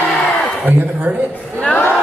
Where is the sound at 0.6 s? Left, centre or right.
Right.